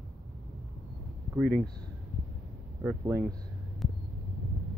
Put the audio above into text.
Greetings, Earthlings.